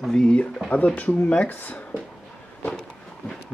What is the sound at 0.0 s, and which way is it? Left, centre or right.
Speech, centre.